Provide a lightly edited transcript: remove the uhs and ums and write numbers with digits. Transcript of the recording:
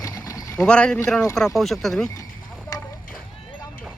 उभा राहिले मित्रांनो, वखरा पाहू शकता तुम्ही.